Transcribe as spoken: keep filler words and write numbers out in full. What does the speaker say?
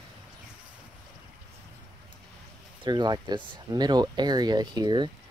Through like this middle area here.